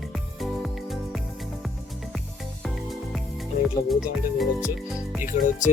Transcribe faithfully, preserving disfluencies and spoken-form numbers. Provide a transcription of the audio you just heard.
మనం ఇట్లా పోతా ఉంటే చూడొచ్చు. ఇక్కడ వచ్చి.